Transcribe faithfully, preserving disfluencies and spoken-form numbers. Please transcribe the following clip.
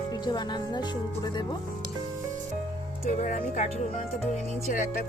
পিঠে বানানো শুরু করে দেব। তো এবার আমি কাঠের উনুনটা ধরে নিয়েছি আর একটা।